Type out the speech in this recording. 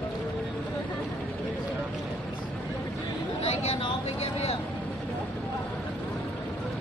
नहीं क्या नाव पे क्या भैया?